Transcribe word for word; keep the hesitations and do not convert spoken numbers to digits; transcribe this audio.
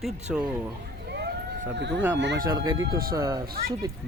So, sabi ko nga, mamasyal kayo dito sa Subic.